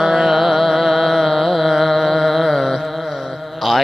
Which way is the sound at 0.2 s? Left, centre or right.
Centre.